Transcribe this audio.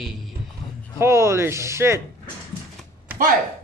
Holy shit. Five.